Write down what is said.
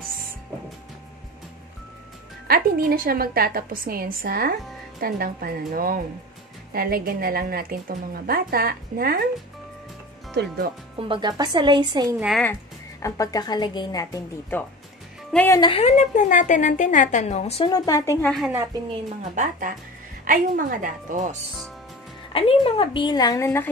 At hindi na siya magtatapos ngayon sa tandang pananong. Lalagyan na lang natin itong mga bata ng tuldok. Kumbaga, pasalaysay na ang pagkakalagay natin dito. Ngayon, nahanap na natin ang tinatanong. Sunod nating hahanapin ngayon mga bata ay yung mga datos. Ano yung mga bilang na